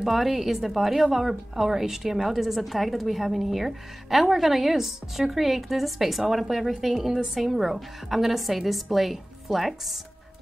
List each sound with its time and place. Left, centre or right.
0.0 s a woman's voice: centre